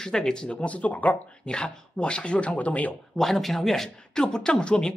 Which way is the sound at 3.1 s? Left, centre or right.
Centre.